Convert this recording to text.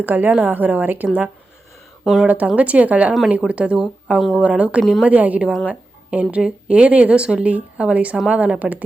கல்யாணம் ஆகுற வரைக்கும் தான். உன்னோட தங்கச்சியை கல்யாணம் பண்ணி கொடுத்ததும் அவங்க ஓரளவுக்கு நிம்மதி ஆகிடுவாங்க என்று ஏதேதோ சொல்லி அவளை சமாதானப்படுத்தி.